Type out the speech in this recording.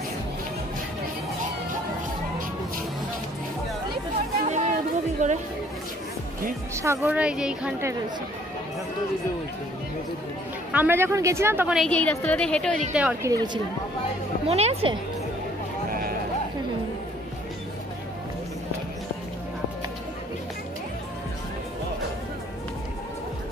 উঠবো কি করে? সাগররা এই যে এইখানটায় রয়েছে। আমরা যখন গেছিলাম তখন এই যে এই রাস্তাটাতে হেঁটে ওই দিকটায় অর্কিডে গেছিলাম, মনে আছে? হুম।